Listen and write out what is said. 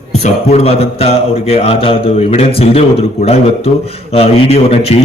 ಸಂಪೂರ್ಣವಾದಂತ ಅವರಿಗೆ ಆದಾದ ಎವಿಡೆನ್ಸ್ ಇಲ್ಲದೆ ಹೋದ್ರು ಕೂಡ ಇವತ್ತು ಇಡಿ ಅವರನ್ನ ಜೈಲ್.